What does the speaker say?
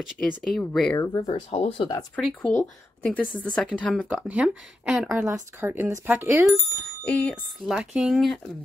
Which is a rare reverse holo, so that's pretty cool. I think this is the second time I've gotten him. And our last card in this pack is a Slaking.